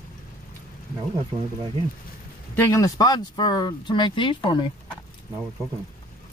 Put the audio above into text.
No, that's when I go back in. Digging the spuds to make these for me. Now we're cooking them.